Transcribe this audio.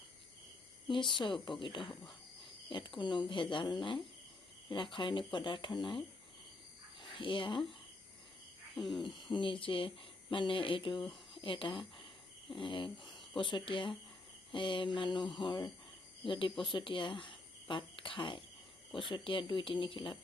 নিশ্চয় উপকৃত হ'ব। ইয়াত কোনো ভেজাল নাই, ৰাসায়নিক পদাৰ্থ নাই। এয়া নিজে মানে এইটো এটা পচতীয়া, মানুহৰ যদি পচতীয়া পাত খায়, পচতীয়া 2-3 খিলা।